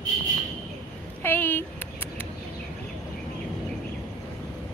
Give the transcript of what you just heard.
Hey.